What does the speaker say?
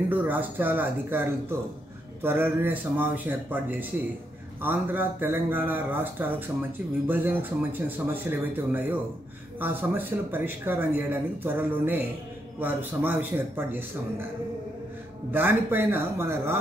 రెండు రాష్ట్రాల అధికారులతో త్వరలోనే సమావేశం ఏర్పాటు చేసి ఆంధ్ర, తెలంగాణ రాష్ట్రాలకు సంబంధించి విభజనకు సంబంధించిన సమస్యలు ఏవైతే ఉన్నాయో ఆ సమస్యలు పరిష్కారం చేయడానికి త్వరలోనే వారు సమావేశం ఏర్పాటు చేస్తామన్నారు. దానిపైన మన